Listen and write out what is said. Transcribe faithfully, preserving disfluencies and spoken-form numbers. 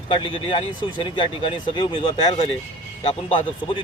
काढली गेली आणि शिवसैनिक त्या ठिकाणी सगळे उमेदवार तयार झाले की आपण भाजपसोबत.